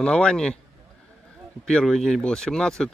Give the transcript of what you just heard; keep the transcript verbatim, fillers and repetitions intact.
Соревнований. Первый день было семнадцать.